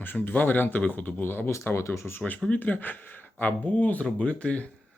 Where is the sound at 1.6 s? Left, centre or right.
Left.